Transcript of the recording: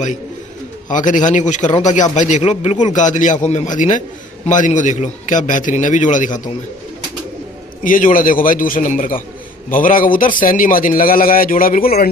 भाई आंखें दिखाने की कोशिश कर रहा हूँ ताकि आप भाई देख लो, बिल्कुल गादली आंखों में मादिन है। मादिन को देख लो क्या बेहतरीन है। अभी जोड़ा दिखाता हूँ मैं। ये जोड़ा देखो भाई दूसरे नंबर का भवरा कबूतर, सैंदी मादिन लगा लगाया जोड़ा बिल्कुल। और।